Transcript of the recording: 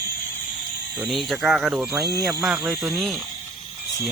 ตัวนี้จะกล้ากระโดดไหมเงียบมากเลยตัวนี้